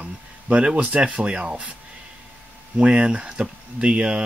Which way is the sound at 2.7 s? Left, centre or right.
Right.